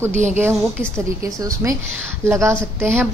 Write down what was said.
दिए गए हैं वो किस तरीके से उसमें लगा सकते हैं।